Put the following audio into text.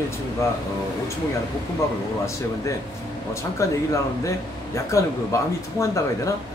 친구가 오추몽이 하는 볶음밥을 먹으러 왔어요. 근데 잠깐 얘기를 나누는데 약간은 그 마음이 통한다고 해야 되나?